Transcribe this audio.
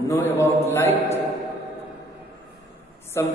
Know about light. Some.